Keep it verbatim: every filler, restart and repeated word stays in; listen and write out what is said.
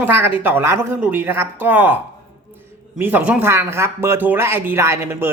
ช่องทางการติดต่อร้านพระเครื่องดูดีนะครับ ก็ มี สอง ช่องทางนะครับ เบอร์โทรและ ไอ ดี ไลน์เนี่ยเป็นเบอร์